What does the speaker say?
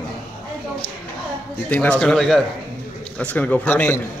You think that's really good? That's going to go perfect?